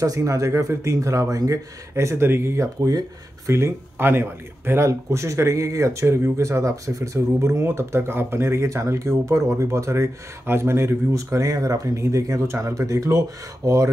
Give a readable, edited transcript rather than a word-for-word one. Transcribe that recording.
Scene आ जाएगा, फिर 3 खराब आएंगे, ऐसे तरीके की आपको ये फीलिंग आने वाली है। बहरहाल कोशिश करेंगे कि अच्छे रिव्यू के साथ आपसे फिर से रूबरू हो। तब तक आप बने रहिए चैनल के ऊपर, और भी बहुत सारे आज मैंने रिव्यूज़ करे हैं, अगर आपने नहीं देखे हैं तो चैनल पे देख लो। और